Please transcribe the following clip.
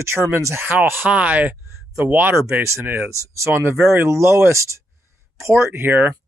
Determines how high the water basin is. So on the very lowest port here,